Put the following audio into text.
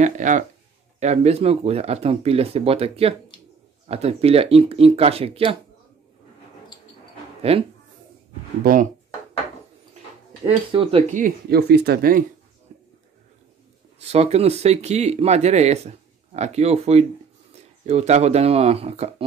É a mesma coisa. A tampilha você bota aqui, ó. A tampilha encaixa aqui, ó. Tá vendo? Bom. Esse outro aqui eu fiz também. Só que eu não sei que madeira é essa. Aqui eu tava dando uma.